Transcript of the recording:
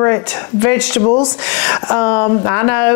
Vegetables. I know.